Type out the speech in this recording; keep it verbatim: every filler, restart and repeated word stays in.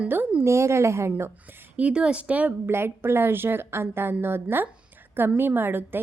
ಒಂದು ನೇರಳೆ ಹಣ್ಣು. ಇದು ಅಷ್ಟೇ ಬ್ಲಡ್ ಪ್ರೆಷರ್ ಅಂತ ಅನ್ನೋದನ್ನ ಕಮ್ಮಿ ಮಾಡುತ್ತೆ.